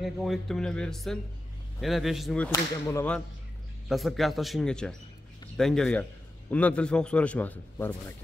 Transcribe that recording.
Aka 17 million berishsin. Yana 500 ming o'tib ekan bo'laman. Dastlabki Toshkentgacha. Dangal gap. Undan telefon qilib so'rashmasin. Barbar aka.